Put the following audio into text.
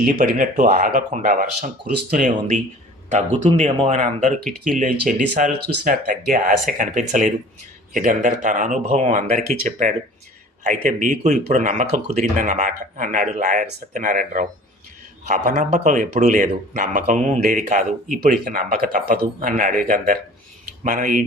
పడినట్టు ఆగకుండా వర్షం కురుస్తూనే ఉంది. తగ్గుతుందేమో అని అందరూ కిటికీల్లోంచి ఎన్నిసార్లు చూసినా తగ్గే ఆశ కనిపించలేదు. యుగంధర్ తన అనుభవం అందరికీ చెప్పాడు. అయితే మీకు ఇప్పుడు నమ్మకం కుదిరిందన్నమాట అన్నాడు లాయర్ సత్యనారాయణరావు. అపనమ్మకం ఎప్పుడూ లేదు, నమ్మకం ఉండేది కాదు. ఇప్పుడు ఇక నమ్మక తప్పదు అన్నాడు యుగంధర్. మనం ఈ